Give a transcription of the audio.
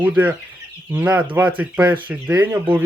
Буде на 21 день обов'язково.